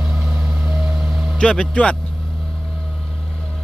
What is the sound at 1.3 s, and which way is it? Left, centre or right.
Speech, left.